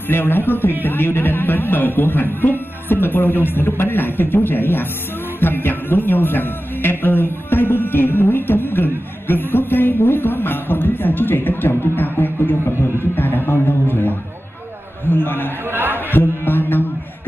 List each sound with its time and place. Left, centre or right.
0.1 s a man's voice: left
15.7 s a man's voice: right
16.1 s music: left